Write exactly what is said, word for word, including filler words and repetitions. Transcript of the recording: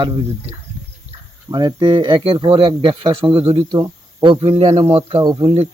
তার বিরুদ্ধে মানে তে একের পর এক ব্যবসার সঙ্গে জড়িত, ওপেনলি আনে মদ খা, ওপেনলি।